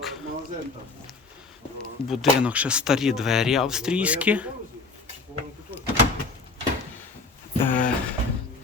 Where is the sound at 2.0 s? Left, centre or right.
Centre.